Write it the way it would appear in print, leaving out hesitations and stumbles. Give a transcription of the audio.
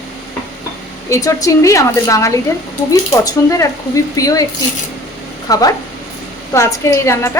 এঁচোড় চিংড়ি আমাদের বাঙালিদের খুবই পছন্দের আর খুবই প্রিয় একটি খাবার। তো আজকের এই রান্নাটা।